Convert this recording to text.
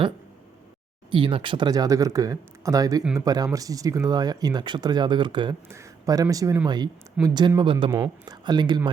ഈ നക്ഷത്ര ജാതകർക്ക്, അതായത് ഇന്ന് പരാമർശിച്ചിരിക്കുന്നതായ ഈ നക്ഷത്ര ജാതകർക്ക് പരമശിവനുമായി മുജ്ജന്മ ബന്ധമോ അല്ലെങ്കിൽ